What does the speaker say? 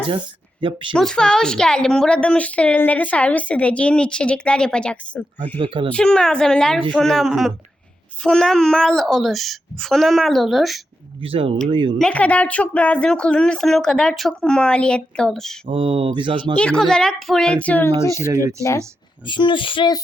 Yapacağız? Yap bir şey. Mutfağa hoş geldin. Burada müşterilere servis edeceğin içecekler yapacaksın. Hadi bakalım. Tüm malzemeler Önce şuraya bakıyorum. fona mal olur. Fona mal olur. Güzel olur, iyi olur. Ne kadar çok malzeme kullanırsan o kadar çok maliyetli olur. Oo, biz az malzemeyle İlk olarak kaliteli mal proletörü şeyler üreteceğiz. Hadi. Şunu şuraya.